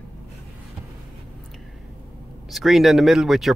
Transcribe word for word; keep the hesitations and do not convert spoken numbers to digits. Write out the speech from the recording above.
Screen in the middle with your